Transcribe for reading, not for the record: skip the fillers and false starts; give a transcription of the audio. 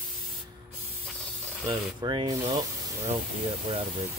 Side of the frame. Oh, we're out of brake.